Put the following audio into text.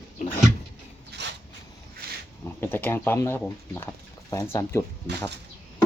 นะครับ เป็นตะแกรงปั๊มนะครับผมนะครับแขวน3จุดนะครับ